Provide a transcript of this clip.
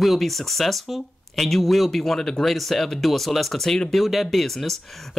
Will be successful and you will be one of the greatest to ever do it. So let's continue to build that business.